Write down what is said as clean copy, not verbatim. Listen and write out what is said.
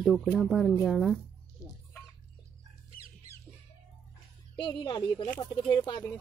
ٹوکنا بھرن جانا۔ ڈھیری لا لئیے پہلاں پٹ کے، فیر پا دینی۔